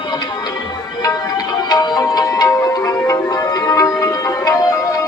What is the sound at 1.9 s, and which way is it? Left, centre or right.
Music, left.